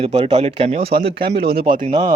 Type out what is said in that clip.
இருப்பார், toilet cameo. So அந்த கேமியோவில் வந்து பார்த்தீங்கன்னா